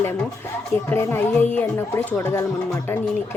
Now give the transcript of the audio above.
ఎక్కడైనా అయ్యాయి అన్నప్పుడే చూడగలం అనమాట. నేను.